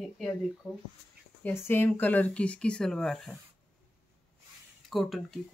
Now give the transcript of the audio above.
या देखो, या सेम कलर की इसकी सलवार है, कॉटन की।